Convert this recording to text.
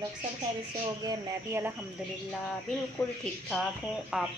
लोग सब खैरियत से हो गए। मैं भी अल्हम्दुलिल्लाह बिल्कुल ठीक ठाक हूँ। आप।